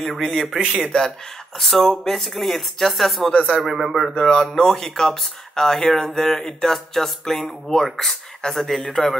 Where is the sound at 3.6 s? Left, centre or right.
Centre.